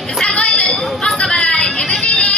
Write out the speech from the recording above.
うさこい部ポストバラーレ MG です。